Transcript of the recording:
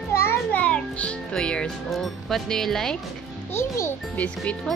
Robert. 2 years old. What do you like? Easy. Biscuit. What?